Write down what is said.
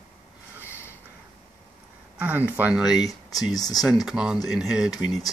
And finally, to use the send command in HID, we need to